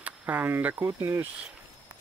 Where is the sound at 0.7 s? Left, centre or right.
Right.